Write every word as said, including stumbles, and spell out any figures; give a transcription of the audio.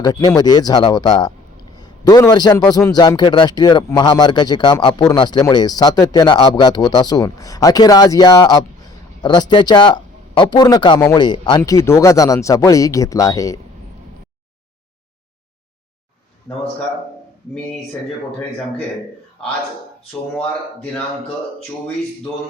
घटनेमध्ये झाला होता. दोन वर्षांपासून जामखेड राष्ट्रीय महामार्गाचे काम अपूर्ण असल्यामुळे सातत्यानं अपघात होत असून अखेर आज या अप- रस्त्याच्या अपूर्ण कामामुळे आणखी दोघा जणांचा बळी घेतला आहे. नमस्कार, मी संजय कोठारी, जामखेड. आज सोमवार दिनांक चोवीस दोन.